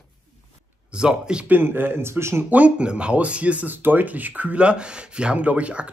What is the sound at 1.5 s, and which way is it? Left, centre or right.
Speech, right.